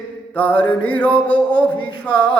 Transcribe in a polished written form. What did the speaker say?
তার নীরব অভিশাপ।